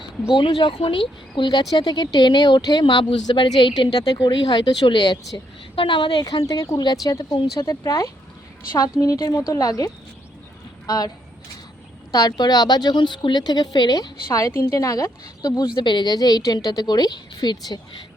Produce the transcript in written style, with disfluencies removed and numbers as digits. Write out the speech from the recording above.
বনু যখনই কুলগাছিয়া থেকে ট্রেনে ওঠে, মা বুঝতে পারে যে এই ট্রেনটাতে করেই হয়তো চলে যাচ্ছে, কারণ আমাদের এখান থেকে কুলগাছিয়াতে পৌঁছাতে প্রায় 7 মিনিটের মতো লাগে। আর তারপরে আবার যখন স্কুলের থেকে ফেরে 3:30 নাগাদ, তো বুঝতে পেরে যায় যে এই ট্রেনটাতে করেই ফিরছে।